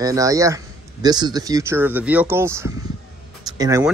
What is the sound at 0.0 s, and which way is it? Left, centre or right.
Speech, centre.